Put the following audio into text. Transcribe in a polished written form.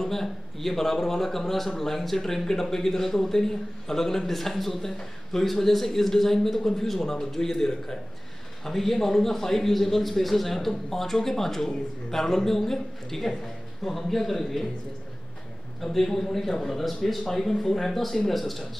है ये बराबर वाला कमरा सब लाइन से ट्रेन के डब्बे की तरह तो होते नहीं है, अलग अलग डिजाइन होते हैं, तो इस वजह से इस डिज़ाइन में तो कंफ्यूज होना मत जो ये दे रखा है। हमें ये मालूम है 5 यूजेबल स्पेसेस हैं तो पांचों के पांचों पैरेलल में होंगे, ठीक है। तो हम क्या करेंगे, अब देखो इन्होंने क्या बोला था, space 5 and 4 have the same resistance.